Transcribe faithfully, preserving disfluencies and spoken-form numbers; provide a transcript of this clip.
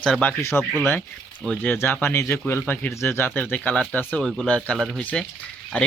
আর বাকি সবগুলাই ওই যে জাপানি যে কোয়েল পাখির যে জাতের যে কালারটা আছে ওইগুলা কালার হয়েছে। আর।